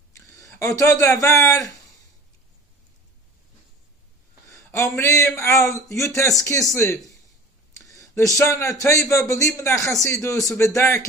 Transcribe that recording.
אותו דבר אומרים על י"ט כסלו, לשנה טובה בלימוד החסידות ובדרכי.